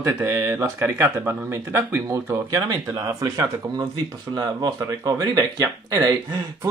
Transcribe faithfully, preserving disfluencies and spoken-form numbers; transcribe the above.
Potete, la scaricate banalmente da qui, molto chiaramente, la flashate come uno zip sulla vostra recovery vecchia e lei funziona.